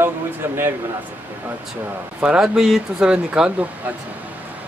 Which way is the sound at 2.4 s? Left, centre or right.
Centre.